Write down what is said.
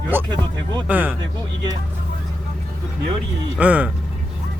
이렇게도 되고 뒤에도 되고 이게 또 배열이. 예.